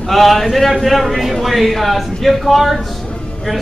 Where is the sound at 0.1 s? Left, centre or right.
Centre.